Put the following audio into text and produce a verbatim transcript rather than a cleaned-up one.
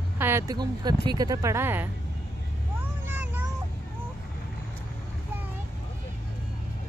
Hai, tingkum kat phi kata pada hai.